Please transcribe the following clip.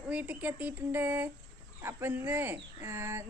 വീട്ടിലേക്ക് എത്തിയിട്ടുണ്ട്. അപ്പം ഇന്ന്.